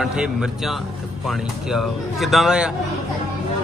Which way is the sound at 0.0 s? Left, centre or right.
Centre.